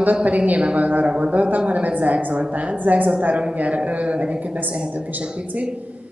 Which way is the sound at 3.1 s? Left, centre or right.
Right.